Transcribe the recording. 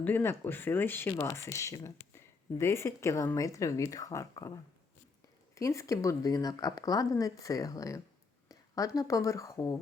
Будинок у селищі Васищеве, 10 кілометрів від Харкова. Фінський будинок обкладений цеглою, одноповерховий.